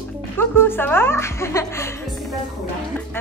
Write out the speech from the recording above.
Coucou, ça va? Je sais pas trop là.